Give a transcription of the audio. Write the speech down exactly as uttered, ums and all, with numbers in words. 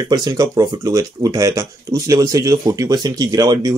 Percent का profit उठाया था। तो उस लेवल से जो है फोर्टी परसेंट की गिरावट भी।